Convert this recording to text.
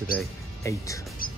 Today, 8.